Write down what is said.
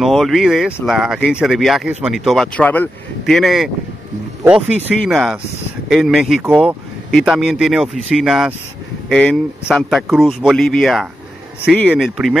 No olvides, la agencia de viajes Manitoba Travel tiene oficinas en México y también tiene oficinas en Santa Cruz, Bolivia. Sí, en el primer